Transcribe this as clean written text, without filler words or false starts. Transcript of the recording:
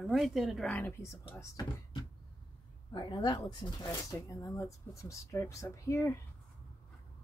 Right there to dry on a piece of plastic. All right, now that looks interesting. And then let's put some stripes up here.